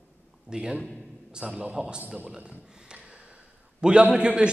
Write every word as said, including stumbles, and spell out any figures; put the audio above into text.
Degan sarlavha ostida bo'ladi. Bu gapni ko'p.